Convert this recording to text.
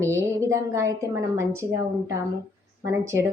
ఏ విధంగా అయితే మనం మంచిగా ఉంటామో, మనం చెడు.